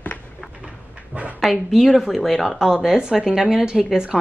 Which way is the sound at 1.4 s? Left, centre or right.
Centre.